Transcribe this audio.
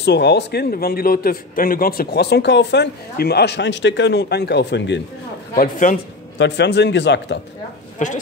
So rausgehen, wenn die Leute deine ganze Croissant kaufen, im Arsch reinstecken und einkaufen gehen. Weil Fernsehen gesagt hat. Verstehst?